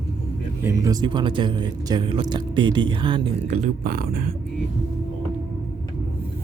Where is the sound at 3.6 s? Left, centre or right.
Right.